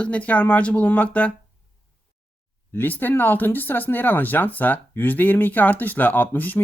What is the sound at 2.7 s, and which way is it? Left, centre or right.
Speech, left.